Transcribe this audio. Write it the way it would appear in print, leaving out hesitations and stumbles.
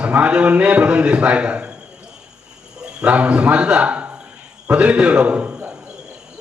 ಸಮಾಜವನ್ನೇ ಪ್ರತಿನಿಧಿಸ್ತಾ ಇದ್ದಾರೆ. ಬ್ರಾಹ್ಮಣ ಸಮಾಜದ ಪ್ರತಿನಿಧಿಗಳವರು.